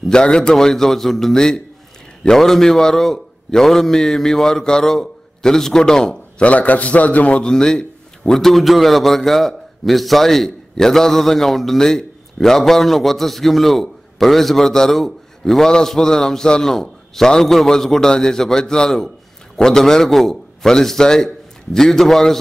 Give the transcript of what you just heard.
జాగ్రత్త వహించవలసి ఉంటుంది. ఎవరు మీ వారో ఎవరు మీ వారు కారో తెలుసుకోవడం చాలా కష్టసాధ్యమవుతుంది. వృత్తి ఉద్యోగాల పరంగా మీ స్థాయి యథాతథంగా ఉంటుంది. వ్యాపారంలో కొత్త స్కీములు ప్రవేశపెడతారు. వివాదాస్పదమైన అంశాలను సానుకూలపరుచుకోవడానికి చేసే ప్రయత్నాలు కొంతమేరకు ఫలిస్తాయి. జీవిత భాగస్వామి.